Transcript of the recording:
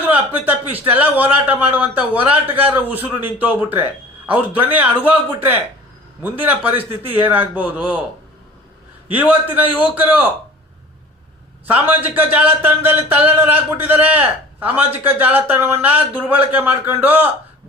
ಅಪ್ಪಿತಪ್ಪಿ ಇಷ್ಟೆಲ್ಲ ಹೋರಾಟ ಮಾಡುವಂಥ ಹೋರಾಟಗಾರರ ಉಸಿರು ನಿಂತೋಗ್ಬಿಟ್ರೆ, ಅವ್ರ ಧ್ವನಿ ಅಡಗೋಗ್ಬಿಟ್ರೆ ಮುಂದಿನ ಪರಿಸ್ಥಿತಿ ಏನಾಗ್ಬೋದು? ಇವತ್ತಿನ ಯುವಕರು ಸಾಮಾಜಿಕ ಜಾಲತಾಣದಲ್ಲಿ ತಲ್ಲಣರಾಗ್ಬಿಟ್ಟಿದ್ದಾರೆ. ಸಾಮಾಜಿಕ ಜಾಲತಾಣವನ್ನ ದುರ್ಬಳಕೆ ಮಾಡ್ಕೊಂಡು.